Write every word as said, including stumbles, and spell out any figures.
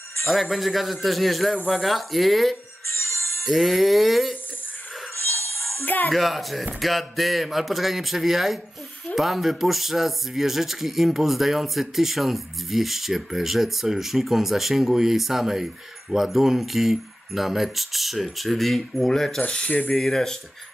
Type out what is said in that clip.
Ale jak będzie gadżet, też nieźle, uwaga i... I... Gadżet, god damn. Ale poczekaj, nie przewijaj. Pam wypuszcza z wieżyczki impuls dający tysiąc dwieście P Z sojusznikom w zasięgu jej samej. Ładunki na mecz trzy, czyli ulecza siebie i resztę.